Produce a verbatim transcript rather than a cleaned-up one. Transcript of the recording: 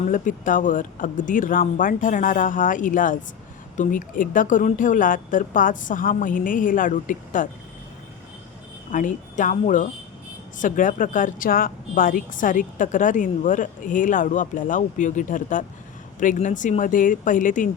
आम्लपित्तावर अगदी रामबाण ठरणारा हा इलाज तुम्ही एकदा करून ठेवलात तर पाच सहा महिने हे लाडू टिकतात आणि त्यामुळं सगळ्या प्रकारच्या बारीक सारीक तक्रारींवर हे लाडू आपल्याला उपयोगी ठरतात. प्रेग्नन्सीमध्ये पहिले तीन.